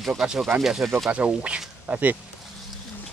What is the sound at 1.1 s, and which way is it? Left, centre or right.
Speech, centre.